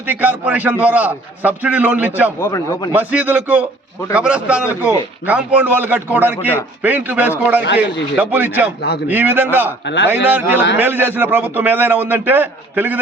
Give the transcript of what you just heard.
Corporation ద్వారా subsidy లోన్లు ఇచ్చాం. మసీదులకు, కబ్రస్థానాలకు కాంపౌండ్ వాళ్ళు కట్టుకోవడానికి, పెయింట్లు వేసుకోవడానికి డబ్బులు ఇచ్చాం. ఈ విధంగా మైనారిటీలకు మేలు చేసిన ప్రభుత్వం ఏదైనా ఉందంటే తెలుగుదేశం.